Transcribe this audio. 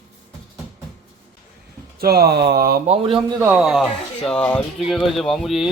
자, 마무리합니다. 자, 이쪽에가 이제 마무리.